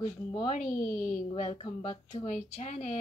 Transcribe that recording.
Good morning! Welcome back to my channel.